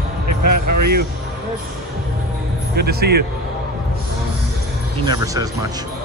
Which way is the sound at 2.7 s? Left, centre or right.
Right.